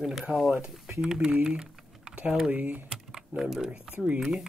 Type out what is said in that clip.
We're going to call it PB Tele number 3.